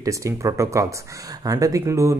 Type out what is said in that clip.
Testing protocols. Under the